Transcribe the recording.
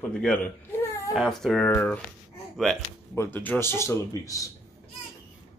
Put together after that, but the dresser's still a beast.